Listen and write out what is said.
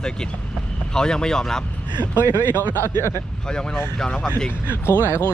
Circuit เขายังไม่ยอมรับ เฮ้ยไม่ยอมรับใช่ไหม เขายังไม่ยอมรับความจริง โค้งไหนโค้ง